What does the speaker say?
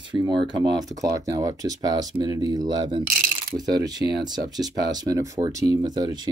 Three more come off the clock now, up just past minute 11 without a chance, up just past minute 14 without a chance.